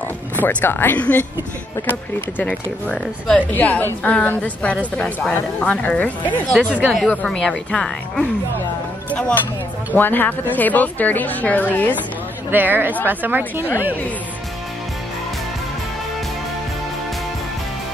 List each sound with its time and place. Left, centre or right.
0.4 s speech: left
7.2 s speech: centre
9.9 s speech: left
12.4 s a woman's voice: right